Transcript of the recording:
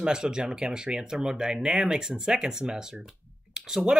Semester of general chemistry and thermodynamics in second semester. So what